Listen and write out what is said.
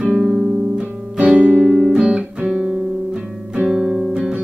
(no speech)